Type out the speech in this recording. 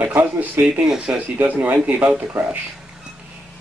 My cousin is sleeping and says he doesn't know anything about the crash.